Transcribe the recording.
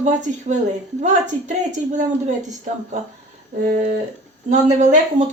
20 хвилин. 20-30 будемо дивитися там на невеликому.